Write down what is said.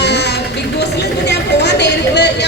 Big ബോസിൽ ഇപ്പൊ ഞാൻ പോവാൻ നേരത്ത്.